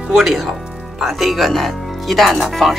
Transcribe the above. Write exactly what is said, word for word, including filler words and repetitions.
锅里头，把这个呢鸡蛋呢放。